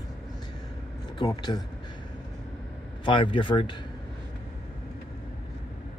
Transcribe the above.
Go up to 5 different.